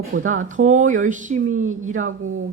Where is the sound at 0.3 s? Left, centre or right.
Right.